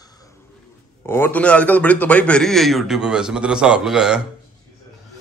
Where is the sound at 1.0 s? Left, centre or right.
Centre.